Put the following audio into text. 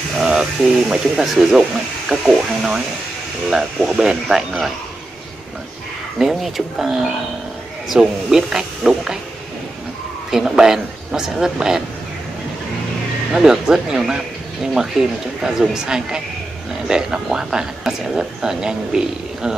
Khi mà chúng ta sử dụng ấy, các cụ hay nói là của bền tại người. Nếu như chúng ta dùng biết cách, đúng cách thì nó bền, nó sẽ rất bền, nó được rất nhiều năm. Nhưng mà khi mà chúng ta dùng sai cách để nó quá tải, nó sẽ rất là nhanh bị hư.